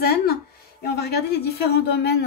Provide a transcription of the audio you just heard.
Zen. Et on va regarder les différents domaines.